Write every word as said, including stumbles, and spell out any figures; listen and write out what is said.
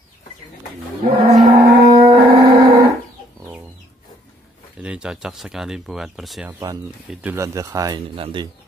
Oh, ini cocok sekali buat persiapan Idul Adha ini nanti.